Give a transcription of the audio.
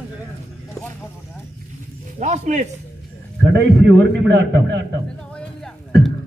Last minutes. கடைசி ஒரு நிமிட ஆட்டம்.